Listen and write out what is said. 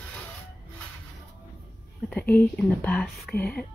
With the egg in the basket.